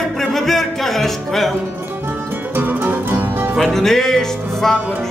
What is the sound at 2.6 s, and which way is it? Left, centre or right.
Music, right.